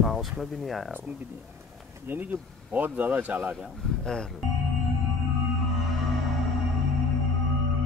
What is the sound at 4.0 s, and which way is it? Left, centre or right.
Speech, centre.